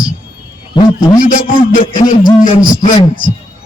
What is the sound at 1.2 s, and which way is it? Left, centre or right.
Speech, left.